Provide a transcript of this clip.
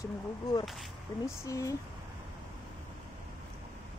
Musim gugur. Permisi.